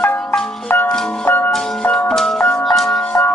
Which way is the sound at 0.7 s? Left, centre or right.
Left.